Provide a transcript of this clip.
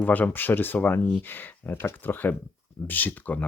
Uważam, przerysowani tak trochę brzydko.